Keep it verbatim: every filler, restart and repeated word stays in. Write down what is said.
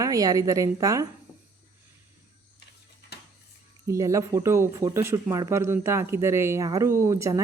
ಯಾರಿದ್ದಾರೆ ಅಂತ. ಇಲ್ಲೆಲ್ಲ photo photo shoot ಮಾಡಬಾರ್ದು ಅಂತ ಹಾಕಿದ್ದಾರೆ. ಯಾರು ಜನ.